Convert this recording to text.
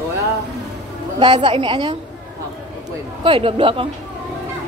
Về dạy mẹ nhá. Có thể được được không?